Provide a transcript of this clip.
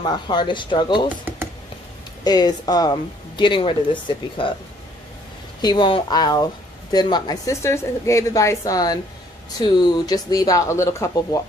My hardest struggles is getting rid of this sippy cup. He won't. I'll did what my sisters gave advice on, to just leave out a little cup of